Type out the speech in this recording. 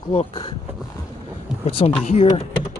Look what's under here.